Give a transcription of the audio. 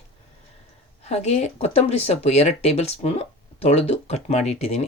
ಹಾಗೆ ಕೊತ್ತಂಬರಿ ಸೊಪ್ಪು 2 ಟೇಬಲ್ ಸ್ಪೂನು ತೊಳೆದು ಕಟ್ ಮಾಡಿ ಇಟ್ಟಿದ್ದೀನಿ.